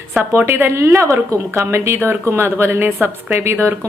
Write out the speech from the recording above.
Support ചെയ്ത എല്ലാവർക്കും, comment ചെയ്തവർക്കും അതുപോലെ തന്നെ സബ്സ്ക്രൈബ് ചെയ്തവർക്കും.